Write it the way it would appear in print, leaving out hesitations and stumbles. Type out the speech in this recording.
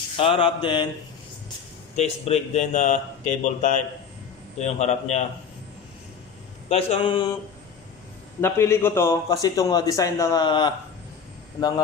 Harap din, case brake din na cable type. Ito yung harap niya. Guys, ang napili ko to kasi itong design ng